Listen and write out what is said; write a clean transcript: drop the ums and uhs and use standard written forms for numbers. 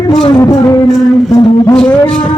মন ভরে নাই, ঘুরে।